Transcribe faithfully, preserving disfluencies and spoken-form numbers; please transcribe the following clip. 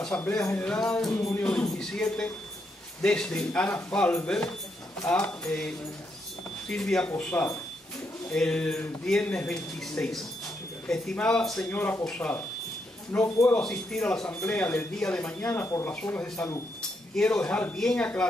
Asamblea General, junio veintisiete, desde Ana Falber a eh, Silvia Posada, el viernes veintiséis. Estimada señora Posada, no puedo asistir a la asamblea del día de mañana por razones de salud. Quiero dejar bien aclarado.